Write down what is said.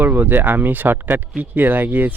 করব যে আমি শর্টকাট কি কি লাগিয়েছি।